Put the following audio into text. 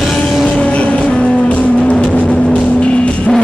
(no speech)